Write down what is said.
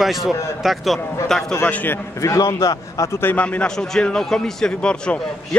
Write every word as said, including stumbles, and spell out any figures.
Państwo, tak to, tak to właśnie wygląda. A tutaj mamy naszą dzielną komisję wyborczą.